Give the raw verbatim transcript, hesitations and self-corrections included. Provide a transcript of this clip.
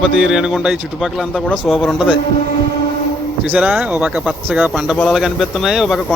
తిరుపతి, రేణిగుంట ఈ చుట్టుపక్కల అంతా కూడా సూపర్ ఉంటది. చూసారా, ఒక పక్క పచ్చగా పంట పొలాలు కనిపిస్తున్నాయి, ఒక పక్క.